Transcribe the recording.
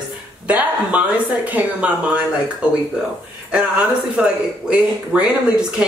That mindset came in my mind like a week ago. And I honestly feel like it randomly just came.